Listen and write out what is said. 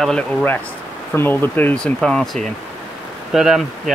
Have a little rest from all the booze and partying. But yeah,